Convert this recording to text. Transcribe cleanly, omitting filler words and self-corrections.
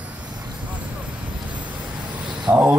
好。